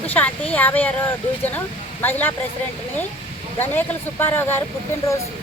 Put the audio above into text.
శాంతి 56వ division మహిళా ప్రెసిడెంట్ని గనేకుల సుబ్బారావు గారు పుట్టినరోజు.